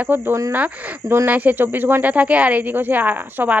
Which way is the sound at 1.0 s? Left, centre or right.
Right.